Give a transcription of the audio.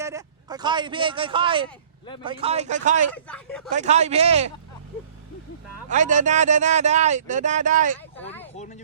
ค่อยๆพี่ค่อยๆค่อยๆค่อยๆค่อยๆพี่ ไอ้เดินหน้าเดินหน้าได้ เดินหน้าได้ คนมัน